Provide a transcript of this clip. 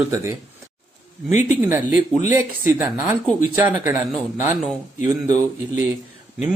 ಮೀಟಿಂಗ್ನಲ್ಲಿ ಉಲ್ಲೇಖಿಸಿದ ನಾಲ್ಕು ವಿಚಾರಗಳನ್ನು ನಾನು ಇಂದು ಇಲ್ಲಿ ನಿಮ್ಮ.